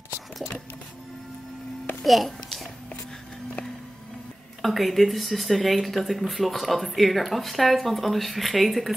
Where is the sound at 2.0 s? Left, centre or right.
Centre.